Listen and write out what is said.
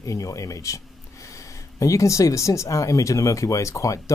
in your image. Now you can see that since our image of the Milky Way is quite